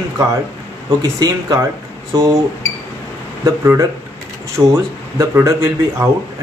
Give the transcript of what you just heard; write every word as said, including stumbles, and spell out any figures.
Cart. Okay, same cart. So the product shows, the product will be out.